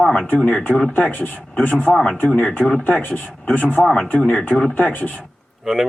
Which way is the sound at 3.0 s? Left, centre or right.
Left.